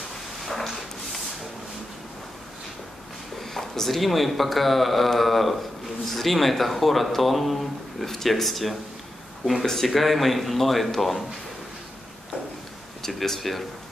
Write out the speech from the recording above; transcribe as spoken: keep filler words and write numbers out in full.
Зримый пока, э, зримый — это хоратон в тексте, умопостигаемый ноэтон. Эти две сферы.